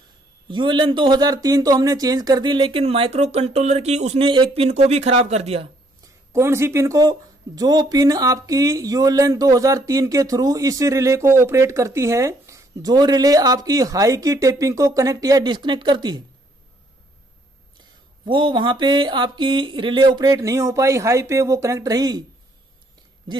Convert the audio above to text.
ULN 2003 तो हमने change कर दी, लेकिन माइक्रो कंट्रोलर की उसने एक पिन को भी खराब कर दिया। कौन सी पिन को? जो पिन आपकी ULN 2003 के थ्रू इस रिले को ऑपरेट करती है, जो रिले आपकी हाई की टेपिंग को कनेक्ट या डिस्कनेक्ट करती है, वो वहां पे आपकी रिले ऑपरेट नहीं हो पाई, हाई पे वो कनेक्ट रही।